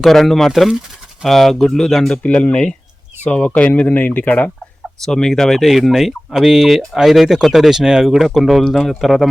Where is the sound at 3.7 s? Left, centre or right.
Left.